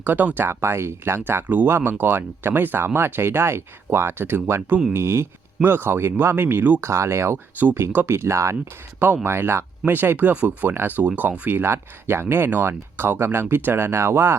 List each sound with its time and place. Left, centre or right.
0.0 s speech: right
0.4 s speech: right
5.6 s speech: right
6.8 s speech: right
9.9 s speech: right